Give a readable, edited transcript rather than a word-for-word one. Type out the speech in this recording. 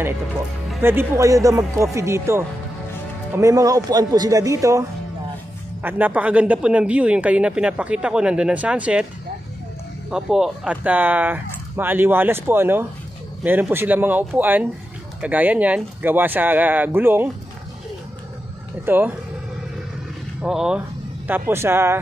Ito po. Pwede po kayo daw mag-coffee dito. May mga upuan po sila dito. At napakaganda po ng view. Yung kanina pinapakita ko, nandun ang sunset. Opo, at maaliwalas po, ano. Meron po sila mga upuan. Kagaya niyan, gawa sa gulong. Ito. Oo. Tapos